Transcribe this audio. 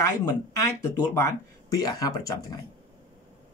យមិនអាចទទួលបានពីអាហារប្រចាំថ្ងៃ។